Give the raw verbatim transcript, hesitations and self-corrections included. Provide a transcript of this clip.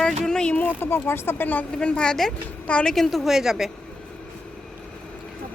জন্য ইমো অথবা হোয়াটসঅ্যাপে নক দেবেন ভাইয়াদের, তাহলে কিন্তু হয়ে যাবে।